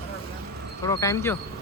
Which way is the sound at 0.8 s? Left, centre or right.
Centre.